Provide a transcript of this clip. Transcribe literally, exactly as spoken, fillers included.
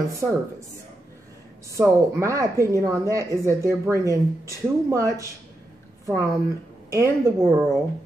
Service. So my opinion on that is that they're bringing too much from in the world.